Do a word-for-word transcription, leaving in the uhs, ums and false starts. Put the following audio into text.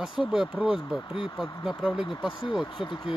Особая просьба при направлении посылок все-таки.